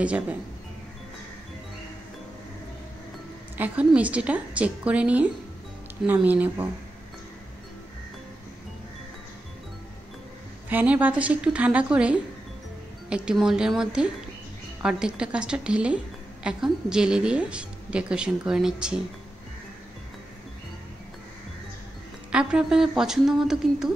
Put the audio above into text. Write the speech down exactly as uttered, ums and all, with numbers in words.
যাবে। এখন মিষ্টিটা চেক করে নিয়ে নামিয়ে নেব। ফ্যানের বাতাসে একটু ঠান্ডা করে একটি মোল্ডের মধ্যে অর্ধেকটা কাস্টার্ড ঢেলে এখন জেলি দিয়ে ডেকোরেশন করে নিচ্ছি। আপনারা আপনাদের পছন্দ মতো কিন্তু।